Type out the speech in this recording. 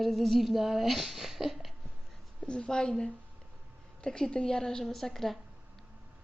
Że to dziwne, ale to jest fajne. Tak się tym jara, że masakra.